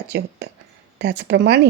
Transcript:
होतं. त्याचप्रमाणे.